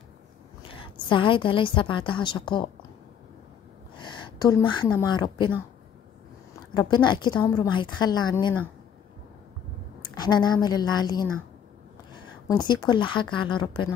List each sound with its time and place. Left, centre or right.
0.6 s a woman's voice: left
4.0 s a woman's voice: centre
6.7 s a woman's voice: centre
10.1 s a woman's voice: centre